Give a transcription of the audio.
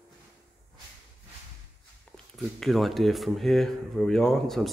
A good idea from here of where we are in terms